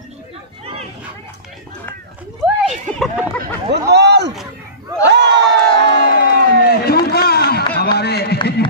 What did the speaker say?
Good ball. चौका हमारे।